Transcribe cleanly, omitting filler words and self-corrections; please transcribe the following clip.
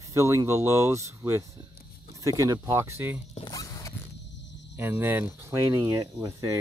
Filling the lows with thickened epoxy and then planing it with a